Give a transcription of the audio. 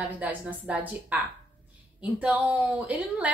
Na verdade, na cidade A. Então, ele não leva